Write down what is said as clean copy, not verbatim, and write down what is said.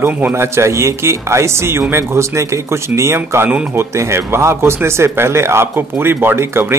होना चाहिए कि आईसीयू में घुसने के कुछ नियम कानून होते हैं। वहां घुसने से पहले आपको पूरी बॉडी कवरिंग।